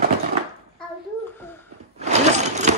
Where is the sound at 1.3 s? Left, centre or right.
Centre.